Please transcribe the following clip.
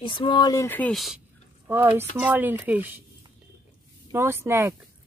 Small eel fish. Oh, small eel fish. No snake.